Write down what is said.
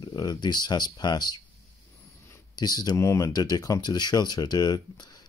this has passed. This is the moment that they come to the shelter. The